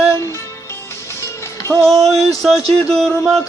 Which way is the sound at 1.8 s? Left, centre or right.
Centre.